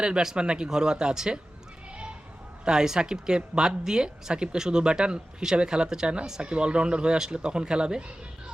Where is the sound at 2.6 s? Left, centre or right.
Centre.